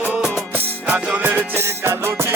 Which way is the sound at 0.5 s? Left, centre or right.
Right.